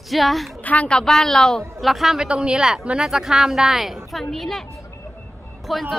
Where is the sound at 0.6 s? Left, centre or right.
Left.